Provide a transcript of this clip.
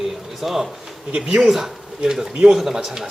그래서 이게 미용사, 예를 들어서 미용사도 마찬가지.